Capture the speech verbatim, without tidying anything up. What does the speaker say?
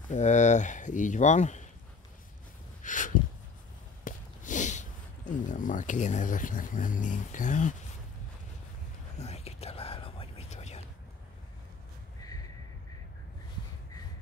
E, így van. Innen már kéne ezeknek menni inkább. Kitalálom, hogy mit, hogyan.